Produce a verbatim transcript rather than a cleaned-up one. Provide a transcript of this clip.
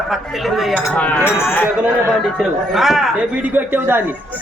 పత్తిల్లిందయ్యా. తెగలోనే పండించినావు. ఏ బీడికి పెట్టావు దాన్ని?